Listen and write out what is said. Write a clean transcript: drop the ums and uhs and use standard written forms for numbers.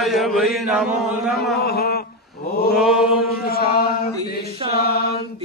वै नमो नमः। ॐ शान्ति शान्ति।